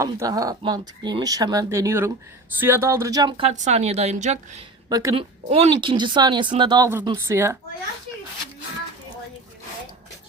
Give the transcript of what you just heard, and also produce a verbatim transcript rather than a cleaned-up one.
Daha mantıklıymış. Hemen deniyorum. Suya daldıracağım. Kaç saniye dayanacak? Bakın on ikinci saniyesinde daldırdım suya.